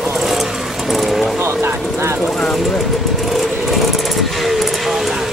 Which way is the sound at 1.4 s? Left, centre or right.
Right.